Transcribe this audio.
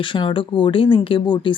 കൂടി നിങ്ങൾക്ക് ഈ ബൂട്ടീസ്.